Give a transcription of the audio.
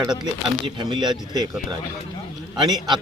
घाटातली आमची फॅमिली आज इथे एकत्र आली आणि.